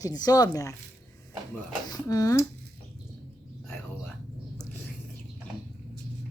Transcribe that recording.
กินโซ่แหม บ่ อืม อายเขาว่า